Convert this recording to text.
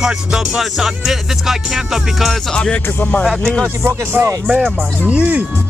Carts, but this guy can't though because Yeah, because of my knee. Because he broke his knee. Oh man, my knee.